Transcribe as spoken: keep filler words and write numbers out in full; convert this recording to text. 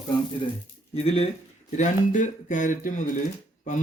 നോക്കാം. ഇത് ഇതിൽ രണ്ട് ക്യാരറ്റ് മുതൽ.